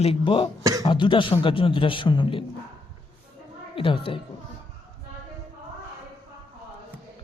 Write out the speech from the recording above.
লিখবো, আর দুটা সংখ্যার জন্য দুটা শূন্য লিখবো। এটাও তাই করবো।